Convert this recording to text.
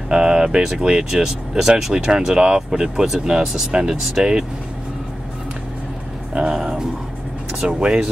Basically, it just essentially turns it off, but it puts it in a suspended state. So Waze.